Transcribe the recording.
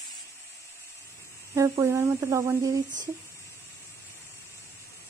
এবার পরিমাণ মতো লবণ দিয়ে দিচ্ছি।